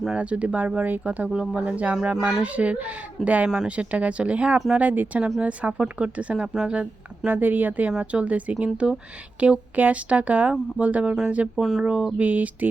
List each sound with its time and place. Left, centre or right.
0.2 s speech: right
2.1 s speech: centre
2.4 s a woman's voice: right
6.3 s speech: centre
7.3 s a woman's voice: right